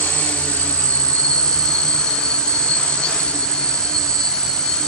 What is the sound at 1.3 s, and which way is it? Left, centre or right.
Train, centre.